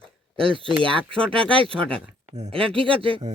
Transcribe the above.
তাহলে 100 টাকায় 6 টাকা, এটা ঠিক আছে।